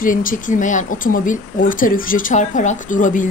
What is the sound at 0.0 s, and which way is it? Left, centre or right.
Speech, left.